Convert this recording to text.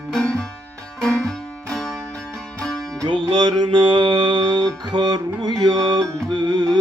Yollarına kar mı yağdı?